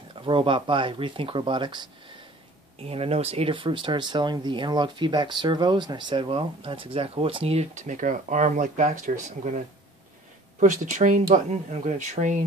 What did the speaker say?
A robot by Rethink Robotics. And I noticed Adafruit started selling the analog feedback servos, and I said, well, that's exactly what's needed to make an arm like Baxter's. I'm going to push the train button, and I'm going to train.